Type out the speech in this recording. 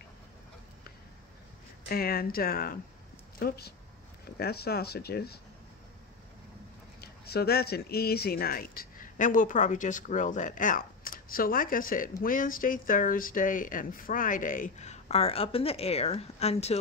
And, oops, forgot sausages. So that's an easy night. And we'll probably just grill that out. So like I said, Wednesday, Thursday, and Friday are up in the air until